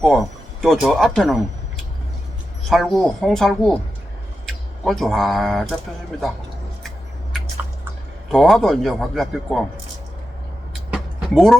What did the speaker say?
또 저 앞에는 살구, 홍살구 꽃이 활짝 폈습니다. 도화도 이제 활짝 폈고, 무로.